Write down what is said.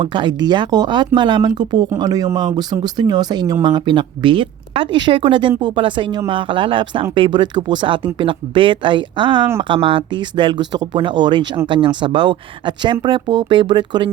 Magka-idea ko at malaman ko po kung ano yung mga gustong-gusto nyo sa inyong mga pinakbit. At i-share ko na din po pala sa inyo mga kalalabs na ang favorite ko po sa ating pinakbet ay ang makamatis dahil gusto ko po na orange ang kanyang sabaw. At syempre po, favorite ko rin